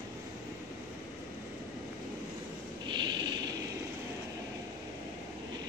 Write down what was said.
(no speech)